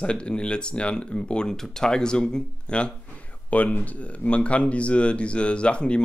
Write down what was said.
Halt in den letzten Jahren im Boden total gesunken, ja. Und man kann diese Sachen, die